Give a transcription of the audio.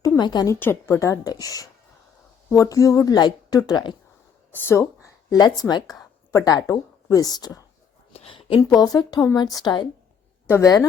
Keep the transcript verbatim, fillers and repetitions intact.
To make any chatpata dish, what you would like to try. So let's make potato twister in perfect homemade style. The.